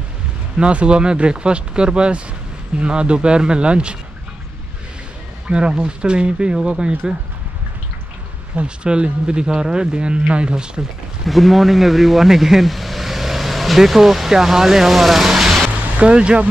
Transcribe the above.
ना सुबह में ब्रेकफास्ट कर पाए, ना दोपहर में लंच। मेरा हॉस्टल यहीं पे ही होगा कहीं पे, हॉस्टल यहीं पे दिखा रहा है, day and night hostel. Good morning everyone again. देखो क्या हाल है हमारा। कल जब